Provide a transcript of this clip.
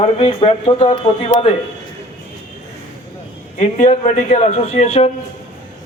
সার্বিক ব্যর্থতার প্রতিবাদে Indian medical association.